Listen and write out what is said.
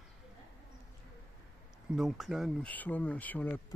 Donc là, nous sommes sur la